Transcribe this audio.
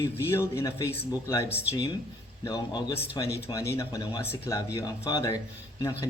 Revealed in a Facebook live stream noong August 2020 na kuno nga si Clavio ang father ng